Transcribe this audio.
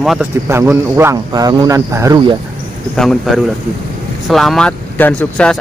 Semua terus dibangun ulang, bangunan baru ya, dibangun baru lagi. Selamat dan sukses.